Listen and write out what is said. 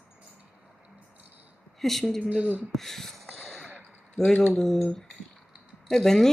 Ha, şimdi dibimde buldum. Böyle olur. Ve ben niye